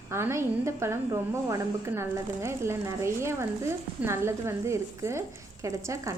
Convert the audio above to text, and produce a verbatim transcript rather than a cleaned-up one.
ஆனால் இந்த பழம் ரொம்ப உடம்புக்கு நல்லதுங்க. இதில் நிறைய வந்து நல்லது வந்து இருக்குது. கிடைச்சா கண்.